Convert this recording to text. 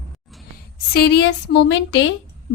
Serious মোমেন্টে।